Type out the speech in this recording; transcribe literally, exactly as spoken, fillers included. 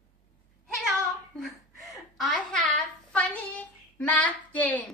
Hello! I have funny math game.